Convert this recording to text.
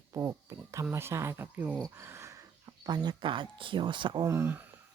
ปลูกเป็นธรรมชาติครับอยู่ บรรยากาศเขียวชอุ่ม